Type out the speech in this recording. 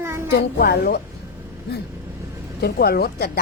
จนกว่ารถจะ